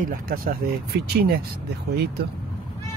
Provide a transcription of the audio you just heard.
Las casas de fichines de jueguito.